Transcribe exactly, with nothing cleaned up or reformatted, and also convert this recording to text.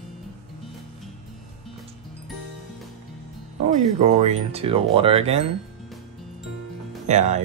Oh, you go into the water again? Yeah.